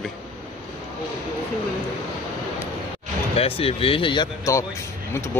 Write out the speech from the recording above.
É cerveja e é top. Muito boa.